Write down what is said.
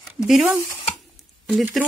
Берем